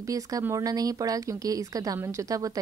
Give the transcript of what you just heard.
भी इसका मोड़ना नहीं पड़ा क्योंकि इसका दामन जो था वो।